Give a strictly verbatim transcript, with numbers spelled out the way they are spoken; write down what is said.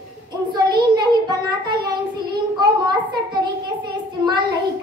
Insulin नहीं बनाता या इंसुलिन को मुअस्सर तरीके से इस्तेमाल नहीं।